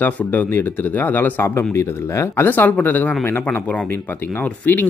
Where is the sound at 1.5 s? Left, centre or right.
Left.